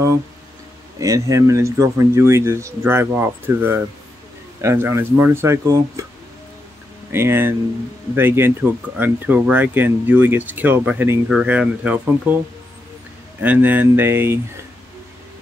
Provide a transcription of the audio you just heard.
And him and his girlfriend Julie just drive off on his motorcycle, and they get into a wreck, and Julie gets killed by hitting her head on the telephone pole. And then they